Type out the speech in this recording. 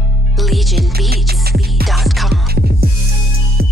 LegionBeats.com.